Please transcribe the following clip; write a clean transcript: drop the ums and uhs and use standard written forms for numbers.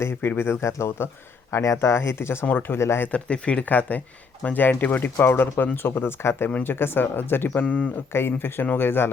हे फीड भिजत घातलं होतं आणि आता हे तिच्यासमोर ठेवलेलं आहे, तर ते फीड खात आहे. म्हणजे अँटीबायोटिक पावडर पण सोबतच खात आहे. म्हणजे कसं, जरी पण काही इन्फेक्शन वगैरे झालं.